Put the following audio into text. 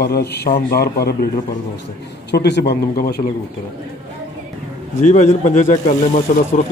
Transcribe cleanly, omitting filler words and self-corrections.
पर शानदार पर, ब्रीडर पर दोस्तों, छोटी सी बंदम का माशाल्लाह कबूतर है जी। भाईजान, पंजे चेक कर लें, माशाल्लाह सुर्ख।